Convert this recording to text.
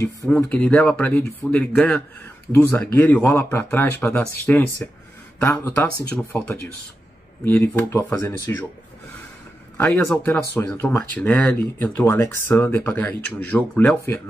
De fundo, que ele leva para a linha de fundo, ele ganha do zagueiro e rola para trás para dar assistência. Tá? Eu tava sentindo falta disso. E ele voltou a fazer nesse jogo. Aí as alterações, entrou Martinelli, entrou Alexsander para ganhar ritmo de jogo, Léo Fernandes.